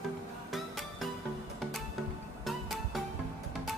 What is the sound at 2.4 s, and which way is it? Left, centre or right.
Music, centre.